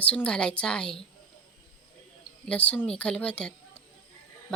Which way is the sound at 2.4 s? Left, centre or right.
Centre.